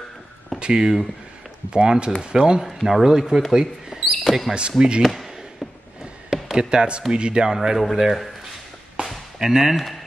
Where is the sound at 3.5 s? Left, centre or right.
Centre.